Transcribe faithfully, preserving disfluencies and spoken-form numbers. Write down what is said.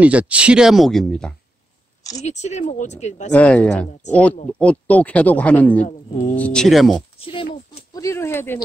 이제 칠해목입니다. 이게 칠해목 어저께 예, 예. 옷, 옷도 해독하는 칠해목. 칠해목 뿌리로 해야 되는.